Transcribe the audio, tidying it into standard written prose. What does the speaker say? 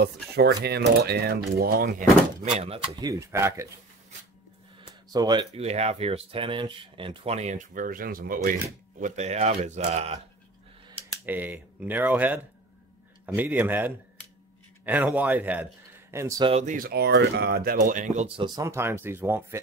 Both short handle and long handle. Man, that's a huge package. So what we have here is 10-inch and 20-inch versions, and what they have is a narrow head, a medium head, and a wide head. And so these are double angled, so sometimes these won't fit.